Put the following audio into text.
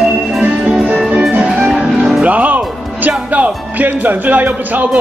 然后降到偏转最大又不超过。